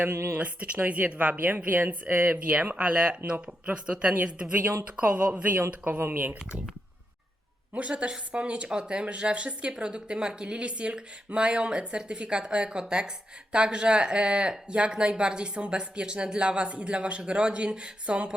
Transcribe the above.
styczność z jedwabiem, więc wiem, ale no po prostu ten jest wyjątkowo, wyjątkowo miękki. Muszę też wspomnieć o tym, że wszystkie produkty marki LilySilk mają certyfikat Oeko-Tex, także jak najbardziej są bezpieczne dla Was i dla Waszych rodzin. Są